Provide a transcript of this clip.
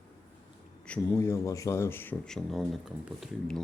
Чому я вважаю, що чиновникам потрібно